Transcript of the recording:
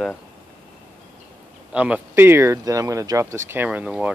I'm afeared that I'm going to drop this camera in the water.